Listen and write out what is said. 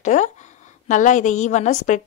நல்லா இதை ஈவனாக ஸ்ப்ரெட்.